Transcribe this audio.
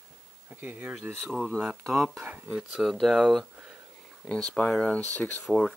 Okay, here's this old laptop. It's a Dell Inspiron